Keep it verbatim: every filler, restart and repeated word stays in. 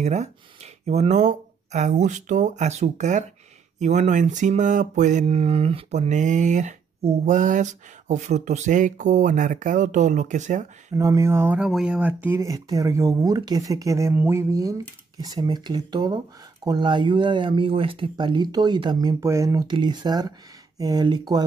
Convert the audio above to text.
Y bueno, a gusto azúcar. Y bueno, encima pueden poner uvas o fruto seco, anacardo, todo lo que sea. Bueno, amigo, ahora voy a batir este yogur que se quede muy bien, que se mezcle todo con la ayuda de, amigo, este palito, y también pueden utilizar el licuador.